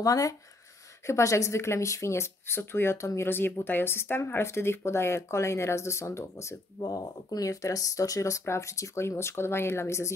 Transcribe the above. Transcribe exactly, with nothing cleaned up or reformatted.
Chyba że jak zwykle mi świnie spsutują, to mi rozjebutają system, ale wtedy ich podaję kolejny raz do sądu, bo ogólnie teraz stoczy rozprawa przeciwko nim, odszkodowanie dla mnie za.